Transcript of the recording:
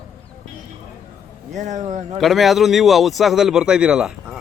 ಕಡಿಮೆ ಆದರೂ ನೀವು ಆ ಉತ್ಸಾಹದಲ್ಲಿ ಬರ್ತಾ ಇದ್ದೀರಲ್ಲ.